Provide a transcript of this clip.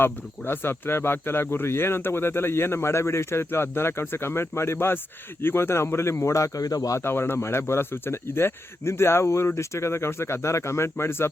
ಒಬ್ರು ಕೂಡ ಸಬ್ಸ್ಕ್ರೈಬ್ ಆಗ್ತಿಲ್ಲ ಗುರು, ಏನಂತ ಗೊತ್ತಾಯ್ತಿಲ್ಲ. ಏನು ಮಾಡಬೇಡಿ ಇಷ್ಟ ಆಯ್ತಿಲ್ಲ, 16 ಕಮೆಂಟ್ ಮಾಡಿ ಬಾಸ್. ಈಗ ಅಂತ ನಮ್ಮೂರಲ್ಲಿ ಮೋಡ ಕವಿದ ವಾತಾವರಣ, ಮಳೆ ಬರೋ ಸೂಚನೆ ಇದೆ. ನಿಮ್ದು ಯಾವ ಊರು, ಡಿಸ್ಟ್ರಿಕ್ಟ್ ಅಂತ ಕಮೆಂಟ್ಸ್ 16 ಕಮೆಂಟ್ ಮಾಡಿ.